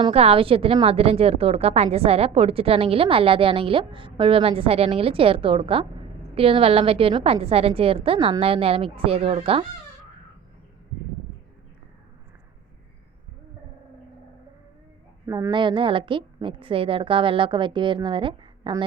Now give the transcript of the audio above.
നമുക്ക് ആവശ്യത്തിന് മധുരം ചേർത്ത് കൊടുക്കാം. പഞ്ചസാര പൊടിച്ചിട്ടാണെങ്കിലും അല്ലാതെ ആണെങ്കിലും മുഴുവൻ പഞ്ചസാരയാണെങ്കിലും ചേർത്ത് കൊടുക്കാം. ഇത്തിരി ഒന്ന് വെള്ളം വറ്റി വരുമ്പോൾ പഞ്ചസാര ചേർത്ത് നന്നായി ഒന്ന് മിക്സ് ചെയ്ത് കൊടുക്കാം. നന്നായി ഒന്ന് ഇളക്കി മിക്സ് ചെയ്തെടുക്കാം. ആ വെള്ളമൊക്കെ വറ്റി വരുന്നവരെ നന്നായി.